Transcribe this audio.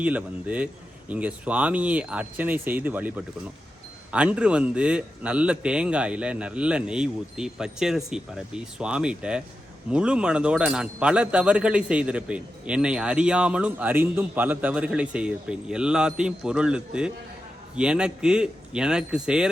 வந்து இங்கே சுவாமியை அர்ச்சனை செய்து வழிபட்டுக்கணும். அன்று வந்து நல்ல தேங்காயில் நல்ல நெய் ஊற்றி பச்சரிசி பரப்பி சுவாமிகிட்ட முழு மனதோட நான் பல தவறுகளை செய்திருப்பேன், என்னை அறியாமலும் அறிந்தும் பல தவறுகளை செய்திருப்பேன், எல்லாத்தையும் பொருளுத்து எனக்கு சேர.